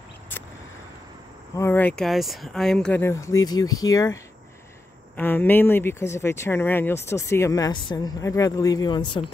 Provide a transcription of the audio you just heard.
All right, guys, I am going to leave you here, mainly because if I turn around, you'll still see a mess, and I'd rather leave you on something.